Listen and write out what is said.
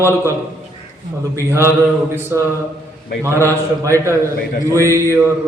వాళ్ళు కాదు, వాళ్ళు బీహార్, ఒడిస్సా, మహారాష్ట్ర, బయట UAE are.